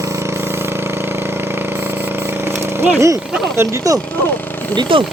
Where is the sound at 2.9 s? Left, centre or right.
Right.